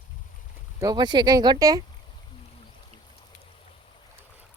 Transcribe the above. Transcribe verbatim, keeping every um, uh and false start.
તો પછી કંઈ ઘટે?